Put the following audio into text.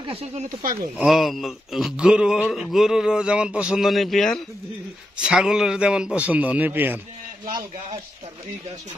গাছের জন্য তো পাগল। ও, গরুরও যেমন পছন্দ নেপিয়ার, ছাগলের যেমন পছন্দ নেপিয়ার। লাল ঘাস, তারপরে এই ঘাস।